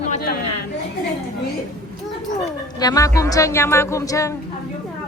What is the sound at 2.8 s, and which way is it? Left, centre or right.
Speech, centre.